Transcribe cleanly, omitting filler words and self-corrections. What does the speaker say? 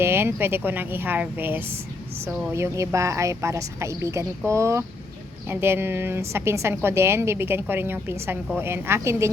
Then, pwede ko nang i-harvest. So, yung iba ay para sa kaibigan ko. And then, sa pinsan ko din, bibigyan ko rin yung pinsan ko. And akin din.